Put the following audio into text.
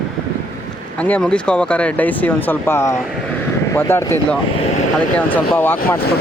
ಹಂಗೆ ಮುಗಿಸ್ಕೋಬೇಕಾದ್ರೆ ಡೈಸಿ ಒಂದು ಸ್ವಲ್ಪ ಒದ್ದಾಡ್ತಿದ್ಲು, ಅದಕ್ಕೆ ಒಂದು ಸ್ವಲ್ಪ ವಾಕ್ ಮಾಡಿಸ್ಬಿಟ್ಟು.